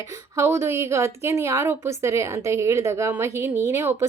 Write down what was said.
ಹೌದು, ಈಗ ಅತ್ತಿಗೆನ ಯಾರು ಒಪ್ಪಿಸ್ತಾರೆ ಅಂತ ಹೇಳಿದಾಗ ಮಹಿ ನೀನೇ ಒಪ್ಪಿಸ್.